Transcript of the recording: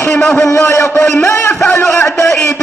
رحمه الله يقول: ما يفعل أعدائي.